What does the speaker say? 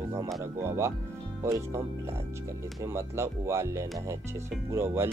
होगा हमारा गुआवा। और इसको हम ब्लांच कर लेते हैं, मतलब उबाल लेना है अच्छे से, पूरा उबाल।